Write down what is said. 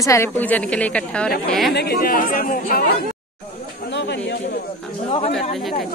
सारे पूजन के लिए इकट्ठा हो रखे हैं। हम लोग भी कर रहे हैं।